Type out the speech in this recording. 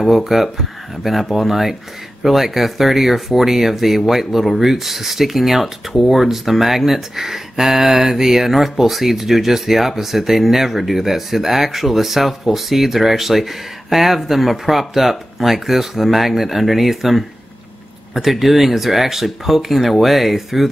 I woke up, I've been up all night. There are like 30 or 40 of the white little roots sticking out towards the magnet. The Northpole seeds do just the opposite. They never do that. So the South Pole seeds are actually, I have them propped up like this with a magnet underneath them. What they're doing is they're actually poking their way through